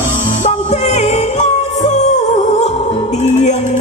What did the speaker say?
望对我主。